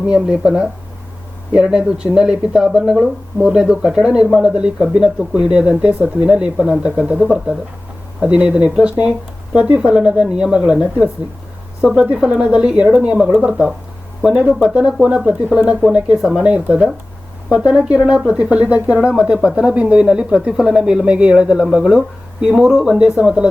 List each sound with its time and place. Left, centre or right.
0.1 s speech: centre
8.2 s speech: centre
17.9 s speech: centre